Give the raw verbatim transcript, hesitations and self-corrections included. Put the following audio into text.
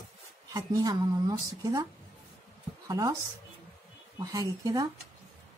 هتنيها من النص كده خلاص، وحاجة كده.